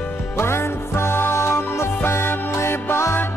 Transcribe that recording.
Learned from the family Bible.